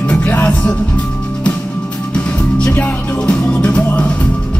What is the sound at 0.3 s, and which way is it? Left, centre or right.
Music, centre.